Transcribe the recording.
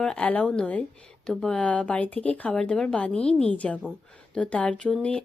Allow নয়, তো বাড়ি থেকে খাবার দাবার বানিয়েই নিয়ে যাব। তো তার জন্যে।